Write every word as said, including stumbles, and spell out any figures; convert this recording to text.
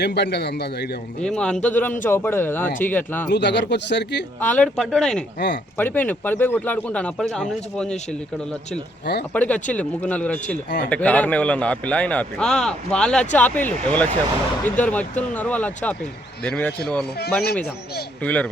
ఏం బండి అది అందాజ ఐడియా ఉందా? ఏమో, అంత దూరం నుంచి అవపడదు కదా చీకట్లా. నువ్వు దగ్గరకు వచ్చేసరికి ఆల్రెడీ పడ్డాడు ఆయన, ఆ, పడిపోయిండు. పడిపోయి కొట్లాడుకుంటాను. అప్పటికి అంబులెన్స్ ఫోన్ చేసిళ్ళు, ఇక్కడ వాళ్ళు వచ్చిళ్ళు. అప్పటికి వచ్చిళ్ళు, ముగ్గురు నలుగురు వచ్చిళ్ళు. అంటే కార్ని ఎవరన్నా ఆపిలా, ఆయన ఆపిలా? ఆ, వాళ్ళు వచ్చి ఆపిళ్ళు. ఎవరు వచ్చి ఆపిలా? ఇద్దరు వ్యక్తులు ఉన్నారు, వాళ్ళు వచ్చి ఆపిళ్ళు. దేని మీద వచ్చిల్లు వాళ్ళు? బండి మీద. Two wheeler.